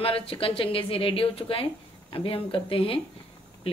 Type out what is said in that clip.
हमारा chicken Changezi ready हो चुका है। अभी हम करते हैं।